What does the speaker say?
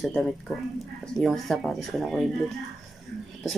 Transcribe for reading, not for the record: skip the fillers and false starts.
Sa damit ko. Yung sapatos ko na kulay blue. Tapos